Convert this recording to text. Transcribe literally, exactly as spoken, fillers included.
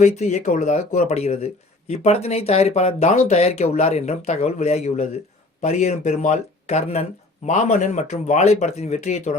வைத்து இயக்க உள்ளதாக கூறப்படுகிறது. இப்படத்தினை தயாரிப்பாளர் தானு தயாரிக்க உள்ளார் என்றும் தகவல் வெளியாகியுள்ளது. பரியேறும் பெருமாள், கர்ணன், மாமன்னன் மற்றும் வாழை படத்தின் வெற்றியை தொடர்ந்து.